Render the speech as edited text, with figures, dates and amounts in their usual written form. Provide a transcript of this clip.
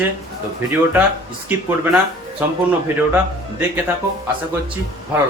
তো ভিডিওটা স্কিপ করবে না, সম্পূর্ণ ভিডিওটা দেখতে থাকো, আশা করছি ভালো।